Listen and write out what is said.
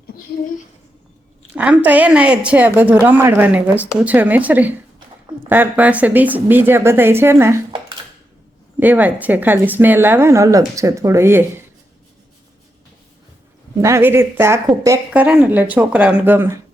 આમ તો એના એ જ છે, આ બધું રમાડવાની વસ્તુ છે મિશ્રી. તાર પાસે બીજા બધાય છે ને એવા જ છે, ખાલી સ્મેલ આવે ને અલગ છે થોડો એ. આવી રીતે આખું પેક કરે ને એટલે છોકરાઓને ગમે.